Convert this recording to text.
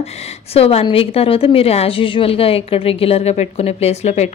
So 1 week తర్వాత మీరు as యూజువల్గా ఇక్కడ రెగ్యులర్గా పెట్టుకునే ప్లేస్లో.